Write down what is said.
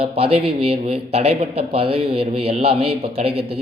பதவி உயர்வு, தடைப்பட்ட பதவி உயர்வு எல்லாமே இப்போ கிடைக்கிறதுக்கு.